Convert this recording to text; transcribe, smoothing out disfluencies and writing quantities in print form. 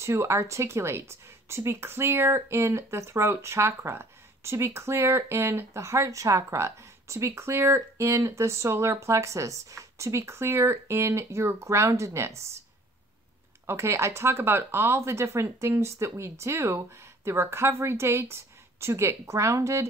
To articulate, to be clear in the throat chakra, to be clear in the heart chakra, to be clear in the solar plexus, to be clear in your groundedness. Okay, I talk about all the different things that we do, the recovery date, to get grounded.